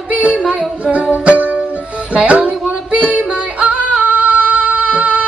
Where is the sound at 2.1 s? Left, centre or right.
Right.